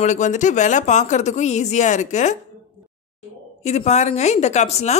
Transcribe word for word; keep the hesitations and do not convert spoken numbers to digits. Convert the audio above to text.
நம்மளுக்கு வந்துட்டு விலை பார்க்குறதுக்கும் ஈஸியாக இருக்குது. இது பாருங்கள், இந்த கப்ஸ்லாம்.